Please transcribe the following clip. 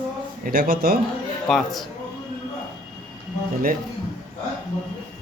এটা কত? 5। তাহলে।